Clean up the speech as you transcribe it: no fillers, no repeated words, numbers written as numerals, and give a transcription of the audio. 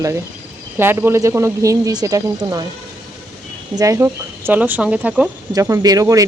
লাগে। ফ্ল্যাট বলে যে কোনো ঘিঞ্জি সেটা কিন্তু নয়। যাই হোক, চলো সঙ্গে থাকো, যখন বেরোবো।